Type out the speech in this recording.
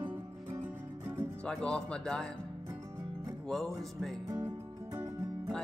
So I go off my diet. Woe is me. I